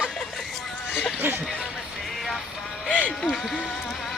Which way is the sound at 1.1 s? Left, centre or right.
Right.